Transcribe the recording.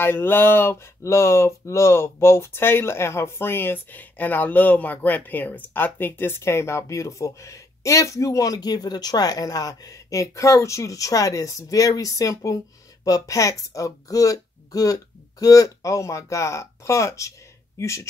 I love, love, love both Taylor and her friends, and I love my grandparents. I think this came out beautiful. If you want to give it a try, and I encourage you to try this, very simple, but packs a good, good, good, oh my God, punch. You should.